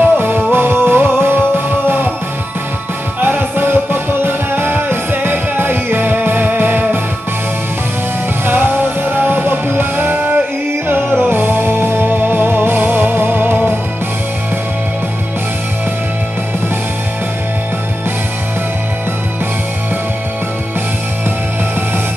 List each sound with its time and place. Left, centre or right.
0.0 s music: right
3.2 s music: right
8.5 s music: right
10.1 s music: right